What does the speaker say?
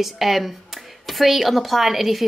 Free on the plan, and if you